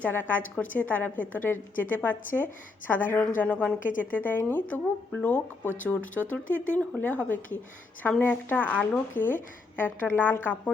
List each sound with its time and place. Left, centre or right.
0.0 s a woman's voice: left